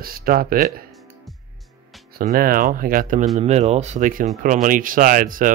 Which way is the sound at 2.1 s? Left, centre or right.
Right.